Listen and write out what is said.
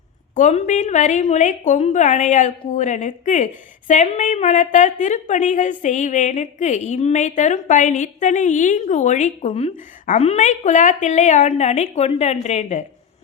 கொம்பின் வரிமுலை கொம்பு அணையால் கூரனுக்கு செம்மை மனத்தால் திருப்பணிகள் செய்வேனுக்கு இம்மை தரும் பயன் இத்தனை ஈங்கு ஒழிக்கும் அம்மை குலாத்தில்லை ஆண்டானை கொண்டன்றேண்டர்.